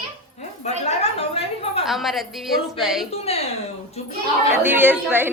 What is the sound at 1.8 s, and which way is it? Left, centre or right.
A woman's voice, centre.